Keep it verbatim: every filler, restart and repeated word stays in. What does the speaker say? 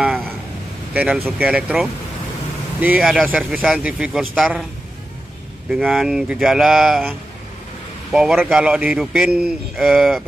Channel Suki Elektro. Ini ada servisan T V Gold Star dengan gejala power kalau dihidupin eh,